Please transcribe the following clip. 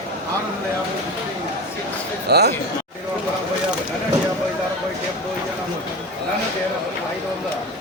650, 650, 50, 50, 40, 50, 60, 70, 80, 80, 500.